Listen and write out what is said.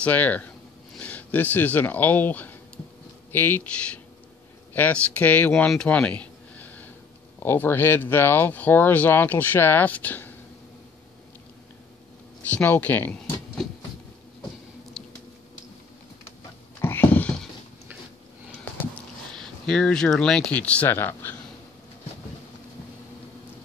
There. This is an OHSK 120 overhead valve, horizontal shaft, Snow King. Here's your linkage setup.